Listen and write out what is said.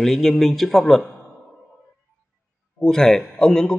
Lý nghiêm minh trước pháp luật. Cụ thể, ông Nguyễn Quốc.